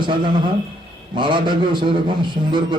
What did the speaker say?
সাজানো হয়, মালাটাকেও সেরকম সুন্দর করে।